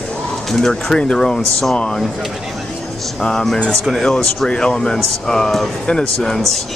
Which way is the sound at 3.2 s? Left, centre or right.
Centre.